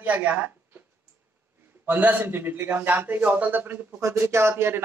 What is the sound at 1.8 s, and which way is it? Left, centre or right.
Speech, right.